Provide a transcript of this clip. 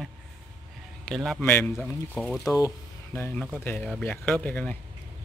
Cái láp mềm giống như của ô tô. Đây, nó có thể bẻ khớp được cái này.